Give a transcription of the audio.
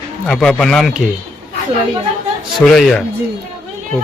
আপা, আপনার নাম কি? সুরাইয়া। জি। খুব।